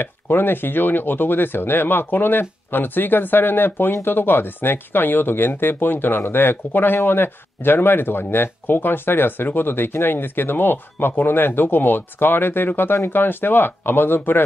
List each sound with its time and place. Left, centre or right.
0.0 s speech: left